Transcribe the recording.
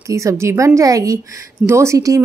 की सब्जी बन जाएगी। 2 सीटी।